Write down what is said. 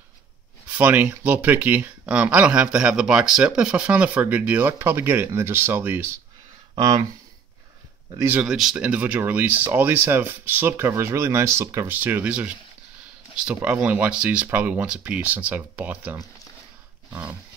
Funny, a little picky. I don't have to have the box set, but if I found it for a good deal, I'd probably get it and then just sell these. These are just the individual releases. All these have slip covers, really nice slip covers too. These are still, I've only watched these probably once a piece since I've bought them.